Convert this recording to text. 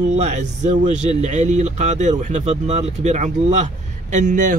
الله عز وجل العلي القادر، وحنا في هذا النهار الكبير عند الله، انه.